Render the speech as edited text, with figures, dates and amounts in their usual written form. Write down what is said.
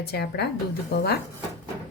છે આપણા દૂધ પૌવા.